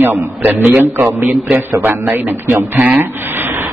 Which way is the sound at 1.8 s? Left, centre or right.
Right.